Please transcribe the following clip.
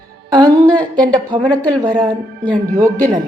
അങ്ങ് എന്റെ ഭവനത്തിൽ വരാൻ ഞാൻ യോഗ്യനല്ല.